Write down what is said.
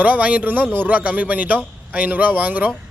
ரூபா வாங்கிட்டு இருந்தோம், 100 ரூவா கம்மி பண்ணிட்டோம், 500 ரூவா வாங்குகிறோம்.